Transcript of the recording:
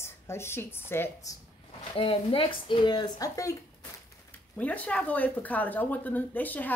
Her sheet set. And next is, I think, when your child go away for college, I want them to, they should have.